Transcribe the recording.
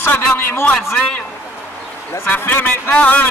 Un dernier mot à dire. Ça fait maintenant un